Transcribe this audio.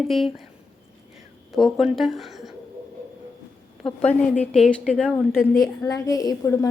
ఇది పోకుండా పప్పు అనేది టేస్ట్గా ఉంటుంది. అలాగే ఇప్పుడు.